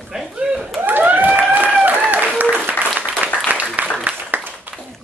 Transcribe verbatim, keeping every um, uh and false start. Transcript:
Thank you.